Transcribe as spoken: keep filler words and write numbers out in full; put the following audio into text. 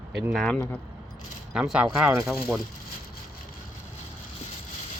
เป็นน้ำนะครับ น้ำซาวข้าวนะครับข้างบน